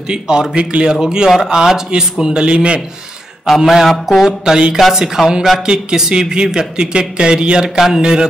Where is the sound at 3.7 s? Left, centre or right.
Centre.